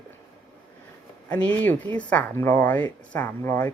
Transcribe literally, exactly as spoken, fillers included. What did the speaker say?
อันนี้อยู่ที่สามร้อยสามร้อย